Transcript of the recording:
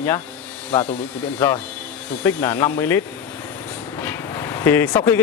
Nhá. Và tủ đựng tủ điện rời, dung tích là 50 lít. Thì sau khi cái